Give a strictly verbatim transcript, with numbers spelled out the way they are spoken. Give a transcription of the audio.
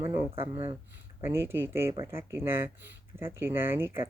มโนกัมมังปณิทีเตปทักขินาปทักขินานิก